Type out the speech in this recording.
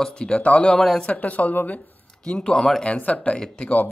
Theta, তাহলেও আমার অ্যান্সারটা সলভ হবে। কিন্তু আমার অ্যান্সারটা এর থেকে।